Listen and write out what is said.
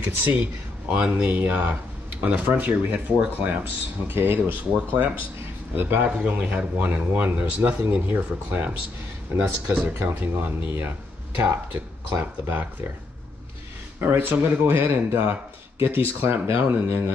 You could see on the front here we had four clamps. Okay, there was four clamps. On the back we only had one and one. There's nothing in here for clamps, and that's because they're counting on the tap to clamp the back there. All right, so I'm going to go ahead and get these clamped down and then